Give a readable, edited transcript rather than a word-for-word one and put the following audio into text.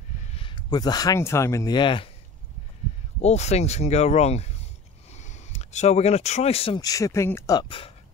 With the hang time in the air, all things can go wrong. So we're going to try some chipping up.